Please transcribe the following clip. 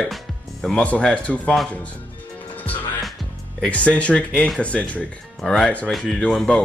The muscle has two functions, eccentric and concentric. All right, so make sure you're doing both.